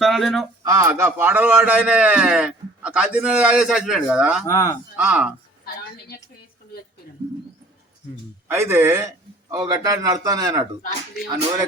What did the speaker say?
నేను. గా పాటలు పాడు ఆయనే ఆ కల్తీ నూనె తాగేసి చచ్చిపోయాడు కదా. అయితే ఓ గట్టాడి నడుతానే అన్నట్టు ఆ నూనె.